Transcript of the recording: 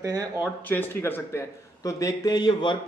हैं और चेस्ट की कर सकते हैं। तो देखते हैं ये वर्क।